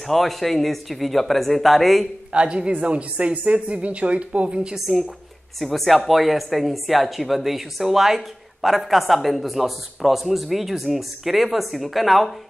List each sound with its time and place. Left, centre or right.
0.0 s speech: centre
2.3 s a woman's voice: right
4.7 s speech: centre